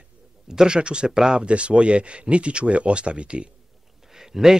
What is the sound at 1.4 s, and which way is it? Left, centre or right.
A man's voice, right.